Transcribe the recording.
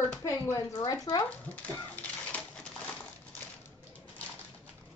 Penguins retro.